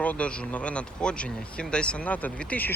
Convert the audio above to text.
Продажу нове надходження Hyundai Sonata.